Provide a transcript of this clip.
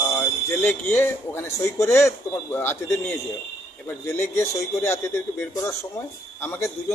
জেলে গিয়ে ওখানে সই করে তোমার আত্মীয়দের নিয়ে যেও। এবার জেলে গিয়ে সই করে আত্মীয়দেরকে বের করার সময় আমাকে দুজন।